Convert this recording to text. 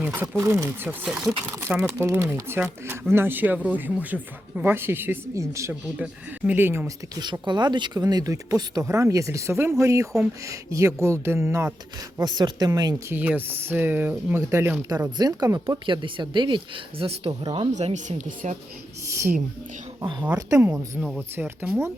Ні, це полуниця. Все. Тут саме полуниця. В нашій Аврорі, може, в вашій щось інше буде. Міленіум ось такі шоколадочки, вони йдуть по 100 грам, є з лісовим горіхом, є Golden Nut в асортименті, є з мигдалем та родзинками по 59 за 100 грам, замість 77. Ага, Артемон знову цей Артемон.